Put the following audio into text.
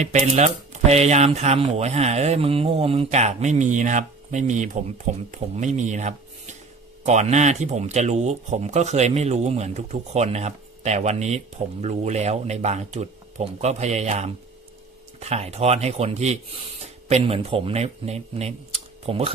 เป็นแล้วพยายามทำโหยห่าเอ้ยมึงโง่มึงกากไม่มีนะครับ ไม่มีผมไม่มีนะครับ ก่อนหน้าที่ผมจะรู้ ผมก็เคยไม่รู้เหมือนทุกๆคนนะครับ แต่วันนี้ผมรู้แล้วในบางจุด ผมก็พยายาม ถ่ายทอดให้คนที่ เป็นเหมือนผมใน ผมก็